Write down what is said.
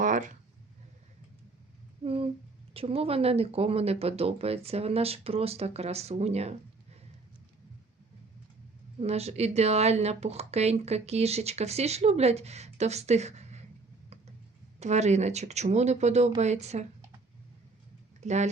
Чому вона нікому не подобається? Вона ж просто красуня. Вона ж ідеальна, пухкенька кішечка. Всі ж люблять товстих твариночок. Чому не подобається? Лялька.